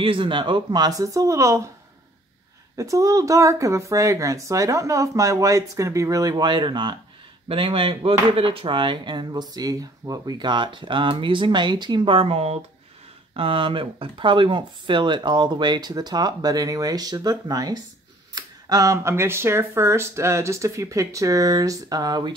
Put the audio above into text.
Using the Oakmoss, it's a little dark of a fragrance, so I don't know if my white's going to be really white or not. But anyway, we'll give it a try and we'll see what we got. I'm using my 18 bar mold. I probably won't fill it all the way to the top, but anyway, should look nice. I'm going to share first just a few pictures. We